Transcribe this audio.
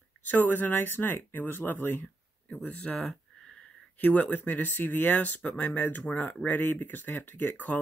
So it was a nice night. It was lovely. It was, he went with me to CVS, but my meds were not ready because they have to get call.